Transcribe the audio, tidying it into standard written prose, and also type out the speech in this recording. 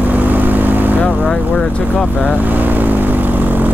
Yeah, right where I took off at.